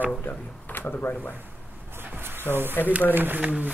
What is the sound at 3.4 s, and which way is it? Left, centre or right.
Speech, right.